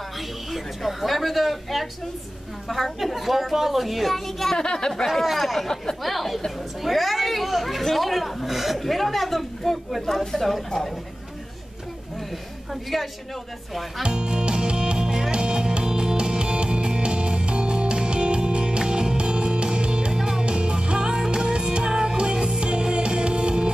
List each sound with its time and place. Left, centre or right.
0.5 s a woman's voice: centre
4.5 s a woman's voice: left
5.0 s a woman's voice: centre
12.9 s a woman's voice: centre
14.0 s music: right
20.1 s music: centre
20.4 s music: right